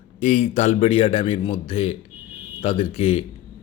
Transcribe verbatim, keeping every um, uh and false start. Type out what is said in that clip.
এই তালবেড়িয়া ড্যামের মধ্যে তাদেরকে।